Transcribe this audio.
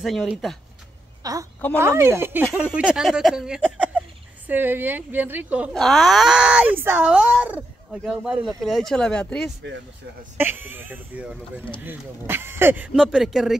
Señorita. Ah, ¿cómo lo mira? Yo luchando con eso. Se ve bien, bien rico. ¡Ay, sabor! Oiga, don Mario, lo que le ha dicho la Beatriz. Vea, no seas así, que los videos lo ven los niños. No, pero es que rico.